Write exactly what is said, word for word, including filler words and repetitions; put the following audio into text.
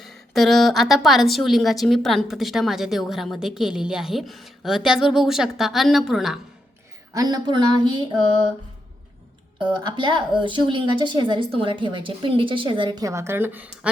तर आता पारद शिवलिंगाची मी प्राणप्रतिष्ठा माझ्या देवघरामध्ये केलेली आहे. त्याचबरोबर बघू शकता अन्नपूर्णा. अन्नपूर्णा ही आपल्या शिवलिंगाच्या शेजारीच तुम्हाला ठेवायचे, पिंडीच्या शेजारी ठेवा, कारण.